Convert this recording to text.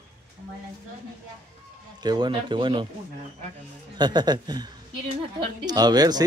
Qué bueno, qué bueno. ¿Quiere una tortilla? A ver, sí.